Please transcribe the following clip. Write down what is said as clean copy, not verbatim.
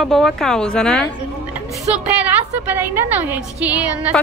Uma boa causa, né? Superar, superar ainda não, gente. Que